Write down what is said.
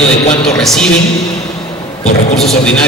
De cuánto reciben por recursos ordinarios.